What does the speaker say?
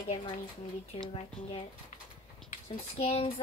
I get money from YouTube, I can get some skins.